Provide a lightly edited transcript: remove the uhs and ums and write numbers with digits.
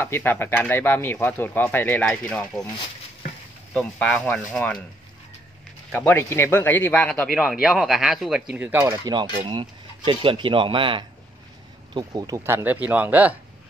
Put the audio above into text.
ผิดพลาดประการใดบ่าวมีขอโทษขออภัยหลายๆ พี่น้องผม ต้มปลาฮ้อนๆ ก็บ่ได้กินให้เบิ่งก็อย่าที่ว่ากันต่อพี่น้อง เดี๋ยวเฮาก็หาสู่กันกินคือเก่าล่ะพี่น้องผม เชิญชวนพี่น้องมา ทุกผู้ทุกท่านเด้อพี่น้องเด้อ